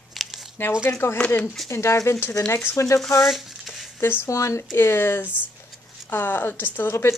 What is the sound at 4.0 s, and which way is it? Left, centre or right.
Speech, left.